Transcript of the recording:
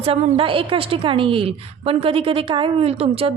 मुंडा एकाच ठिकाणी येईल. पण कधी कधी काय होईल, तुमच्या